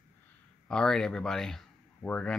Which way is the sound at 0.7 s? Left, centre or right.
Centre.